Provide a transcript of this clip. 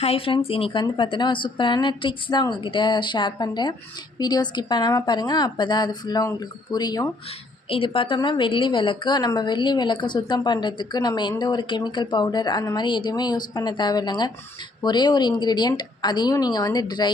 Hi friends, இன்றைக்கி வந்து பார்த்தோன்னா ஒரு சூப்பரான ட்ரிக்ஸ் தான் உங்கள்கிட்ட ஷேர் பண்ணுறேன். வீடியோ ஸ்கிப் பண்ணாமல் பாருங்கள், அப்போ தான் அது ஃபுல்லாக உங்களுக்கு புரியும். இது பார்த்தோம்னா வெள்ளி விளக்கு. நம்ம வெள்ளி விளக்கு சுத்தம் பண்ணுறதுக்கு நம்ம எந்த ஒரு கெமிக்கல் பவுடர் அந்த மாதிரி எதுவுமே யூஸ் பண்ண தேவையில்லைங்க. ஒரே ஒரு இன்க்ரீடியண்ட், அதையும் நீங்கள் வந்து ட்ரை.